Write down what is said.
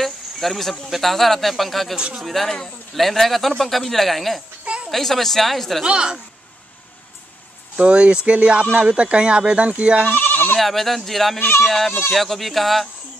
गर्मी से बेतहाशा रहते हैं, पंखा की सुविधा नहीं है। लाइन रहेगा तो ना पंखा भी नहीं लगाएंगे। कई समस्याएं इस तरह से। तो इसके लिए आपने अभी तक कहीं आवेदन किया है? हमने आवेदन जिला में भी किया है, मुखिया को भी कहा।